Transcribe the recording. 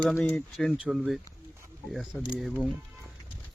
আগামী ট্রেন চলবে এই রাস্তা দিয়ে এবং।